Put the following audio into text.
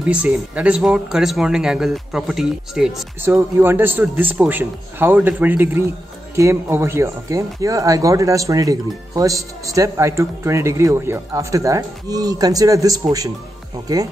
Be same. That is what corresponding angle property states. So you understood this portion, how the 20 degree came over here. Okay, here I got it as 20 degree. First step, I took 20 degree over here. After that, we consider this portion. Okay.